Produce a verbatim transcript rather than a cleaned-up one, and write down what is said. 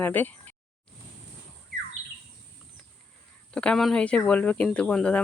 তো কেমন হয়েছে বলবে কিন্তু বন্ধুরা।